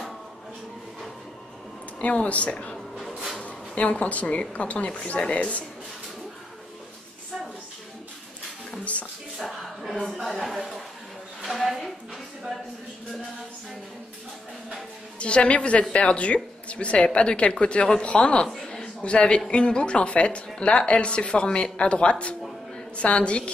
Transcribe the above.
Et on resserre. Et on continue quand on est plus à l'aise. Comme ça. Si jamais vous êtes perdu, si vous ne savez pas de quel côté reprendre, vous avez une boucle en fait. Là, elle s'est formée à droite. Ça indique